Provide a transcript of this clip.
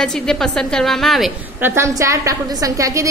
રીતે પસંદ કરવામાં આવે. પ્રથમ ચાર પ્રાકૃતિક સંખ્યા કીધી.